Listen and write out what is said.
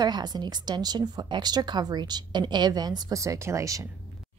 Has an extension for extra coverage and air vents for circulation.